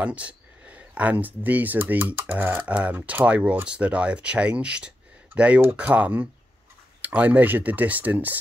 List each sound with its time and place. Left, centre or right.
0.0 s speech: centre